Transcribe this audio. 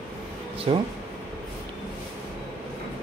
શું?